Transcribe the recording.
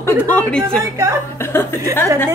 通りじゃん。じゃ。